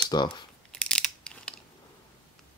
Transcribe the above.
Stuff.